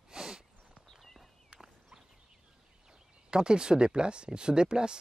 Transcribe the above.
Quand il se déplace, il se déplace.